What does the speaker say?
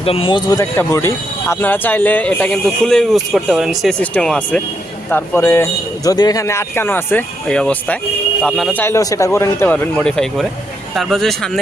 একদম মজবুত একটা বডি। আপনারা চাইলে এটা কিন্তু খুলে ইউজ করতে পারেন, সেই সিস্টেমও আছে। তারপরে যদিও এখানে আটকানো আছে এই অবস্থায়, তো আপনারা চাইলেও সেটা করে নিতে পারবেন মডিফাই করে। তারপর যে সামনে।